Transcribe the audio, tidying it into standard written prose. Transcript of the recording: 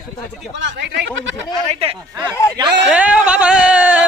ஏ Baba.